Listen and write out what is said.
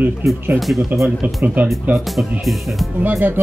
Wczoraj przygotowali, posprzątali plac pod dzisiejsze. Uwaga.